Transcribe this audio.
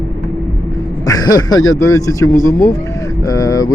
Я, до речі, чому замовк? Бо